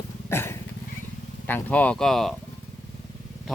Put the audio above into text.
ตั้งท่อก็